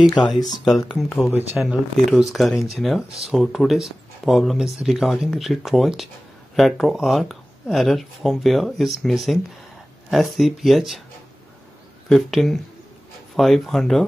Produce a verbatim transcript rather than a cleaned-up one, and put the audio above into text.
Hey guys, welcome to our channel Berozgar Engineer. So today's problem is regarding RetroArch RetroArch error firmware is missing S C P H fifteen five hundred.